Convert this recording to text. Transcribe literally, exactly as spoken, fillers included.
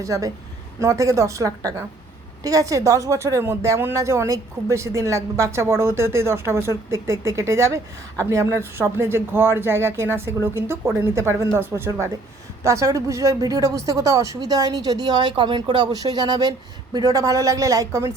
যাবে ন থেকে দশ লাখ টাকা, ঠিক আছে, দশ বছরের মধ্যে। এমন না যে অনেক খুব বেশি দিন লাগবে, বাচ্চা বড় হতে হতে দশটা বছর দেখতে দেখতে কেটে যাবে। আপনি আপনার স্বপ্নের যে ঘর জায়গা কেনা সেগুলো কিন্তু করে নিতে পারবেন দশ বছর বাদে। তো আশা করি বুঝতে ভিডিওটা বুঝতে কোথাও অসুবিধা হয়নি। যদি হয় কমেন্ট করে অবশ্যই জানাবেন। ভিডিওটা ভালো লাগলে লাইক কমেন্ট।